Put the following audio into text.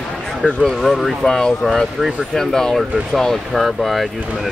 Here's where the rotary files are. 3 for $10. They're solid carbide. Use them in a